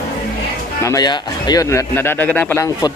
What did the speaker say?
Mamaya, ayun, nadadagdagan na palang food.